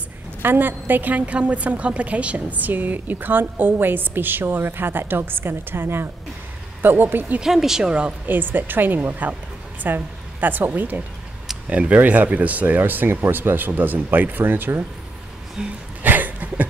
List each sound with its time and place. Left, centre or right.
0.4 s a woman's voice: right
7.4 s speech: centre
8.3 s a woman's voice: right
15.6 s speech: centre
16.0 s a sound: right